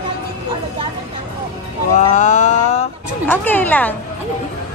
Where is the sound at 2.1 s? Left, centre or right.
Left.